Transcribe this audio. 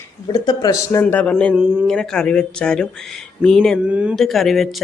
ഇവിടുത്തെ പ്രശ്നം എന്താ പറഞ്ഞാൽ, ഇങ്ങനെ കറി വെച്ചാലും മീൻ എന്ത് കറി വെച്ചാലും.